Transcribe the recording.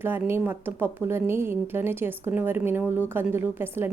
అన్నీ మొత్తం పప్పులు అన్నీ ఇంట్లోనే చేసుకునేవారు. మినుములు, కందులు, పెసలు.